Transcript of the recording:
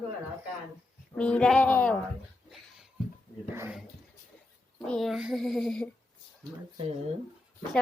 มีแล้ว เนี่ย มาเสริม